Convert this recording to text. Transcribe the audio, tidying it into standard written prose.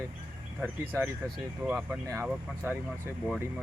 ધરતી સારી થશે તો આપણને આવક પણ સારી મળશે, બોડી.